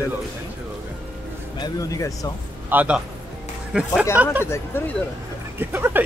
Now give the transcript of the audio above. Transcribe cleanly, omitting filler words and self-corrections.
मैं भी उन्हीं का हिस्सा हूँ। आधा। और कैमरा किधर है? किधर इधर है? कैमरा।